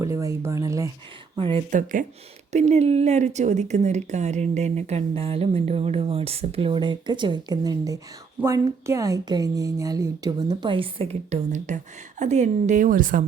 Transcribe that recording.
വൈബാണല്ലേ മഴയത്തൊക്കെ. പിന്നെ എല്ലാവരും ചോദിക്കുന്നൊരു കാര്യമുണ്ട്, എന്നെ കണ്ടാലും എന്റെ കൂടെ വാട്സപ്പിലൂടെയൊക്കെ ചോദിക്കുന്നുണ്ട്, 1K ആയിക്കഴിഞ്ഞ് കഴിഞ്ഞാൽ യൂട്യൂബിൽ നിന്ന് പൈസ കിട്ടുമെന്ന് കേട്ടോ. അത് എന്റെയും ഒരു